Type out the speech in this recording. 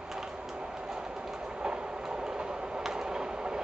(no speech)